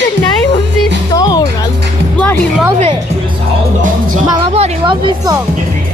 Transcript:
The name of this song, I bloody love it. Mum, I bloody love this song.